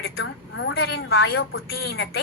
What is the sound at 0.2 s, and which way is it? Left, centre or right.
A woman's voice, left.